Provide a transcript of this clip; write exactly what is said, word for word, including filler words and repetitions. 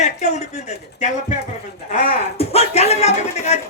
అట్లే ఉండిపోయింది అది. తెల్ల పేపర్ మీద. ఆ, తెల్ల పేపర్ మీద కాదు.